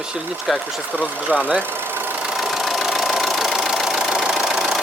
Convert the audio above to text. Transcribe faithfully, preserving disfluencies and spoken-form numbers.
Silniczka, jak już jest rozgrzany.